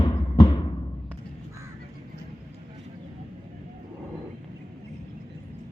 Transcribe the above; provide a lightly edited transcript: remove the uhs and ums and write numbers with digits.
(no speech)